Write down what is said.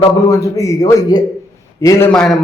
డబ్బులు అని చెప్పి ఇగో ఇయ్యే ఏం లేదు. మా ఆయన.